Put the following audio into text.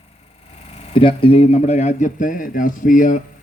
നമ്മുടെ രാജ്യത്തെ രാഷ്ട്രീയ